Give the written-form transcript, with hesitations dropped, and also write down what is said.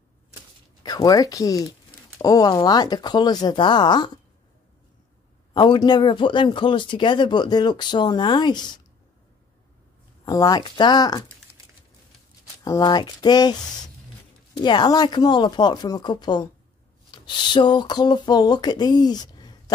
Quirky. Oh, I like the colours of that. I would never have put them colours together, but they look so nice. I like that. I like this. Yeah, I like them all apart from a couple. So colourful. Look at these.